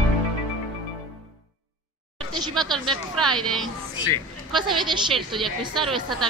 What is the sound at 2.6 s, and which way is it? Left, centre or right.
Speech, centre.